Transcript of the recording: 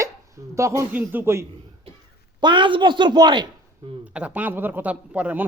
তখন কিন্তু কই 5 বছর পরে, আচ্ছা 5 বছর কথা পরে মনে।